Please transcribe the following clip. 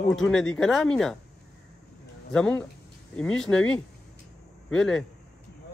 بوټونه دي که نه امینا؟ زمونږ میش نه وي ویلې.